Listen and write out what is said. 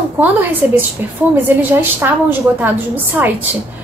Quando eu recebi esses perfumes, eles já estavam esgotados no site.